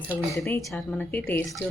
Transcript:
ఉంటేనే ఈ చారు మనకి టేస్టీ.